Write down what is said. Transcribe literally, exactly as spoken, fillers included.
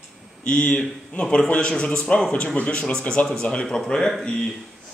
І, ну, переходячи вже до справи, хотів би більше розказати взагалі про проєкт і.